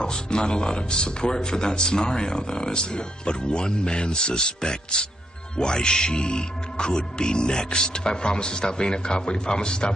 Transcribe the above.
Not a lot of support for that scenario, though, is there? But one man suspects why she could be next. If I promise to stop being a cop, will you promise to stop?